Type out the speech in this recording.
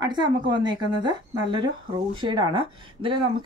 അടുത്ത നമുക്ക് വന്നേക്കുന്നത് നല്ലൊരു റോസ് ഷെയ്ഡാണ്. ഇതിൽ നമുക്ക്